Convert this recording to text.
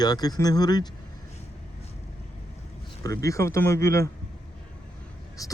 Ніяких не горить. Пробіг автомобіля.